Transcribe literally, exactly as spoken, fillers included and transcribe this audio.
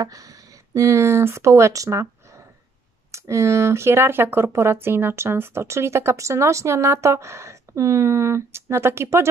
yy, społeczna, yy, hierarchia korporacyjna często, czyli taka przenośnia na to, yy, na taki podział.